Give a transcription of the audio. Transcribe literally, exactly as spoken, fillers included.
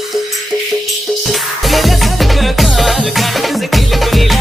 गेल्यासारखं काल काहीच केलं कोणी.